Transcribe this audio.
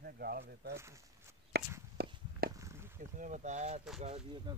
गाड़ देता है तो किसने बताया तो गाड़ दिया।